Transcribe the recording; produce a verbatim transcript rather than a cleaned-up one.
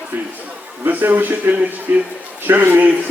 В лице учительнички, черниці.